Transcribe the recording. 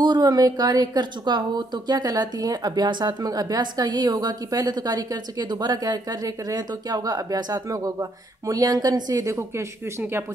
पूर्व में कार्य कर चुका हो तो क्या कहलाती है? अभ्यासात्मक। अभ्यास का यही होगा कि पहले तो कार्य कर चुके, दोबारा क्या कार्य कर रहे हैं तो क्या होगा? अभ्यासात्मक होगा। मूल्यांकन से देखो क्वेश्चन क्या पूछा।